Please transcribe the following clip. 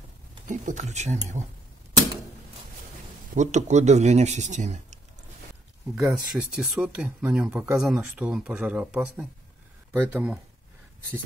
И подключаем его. Вот такое давление в системе. Газ 600, на нем показано, что он пожароопасный. Поэтому в системе.